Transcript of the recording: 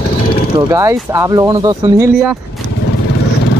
तो गाइस आप लोगों ने तो सुन ही लिया।